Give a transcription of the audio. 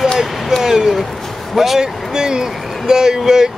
Like better. Which, I think they like.